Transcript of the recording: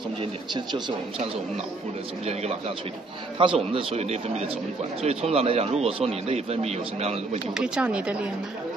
中间点，其实就是我们算是我们脑部的中间一个脑下垂体，它是我们的所有内分泌的总管。所以通常来讲，如果说你内分泌有什么样的问题，我可以照你的脸吗？